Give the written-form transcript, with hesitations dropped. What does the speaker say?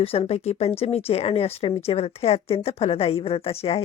दिवसांपैकी पंचमीचे आणि अष्टमीचे व्रत हे अत्यंत फलदायी व्रत असे आहे.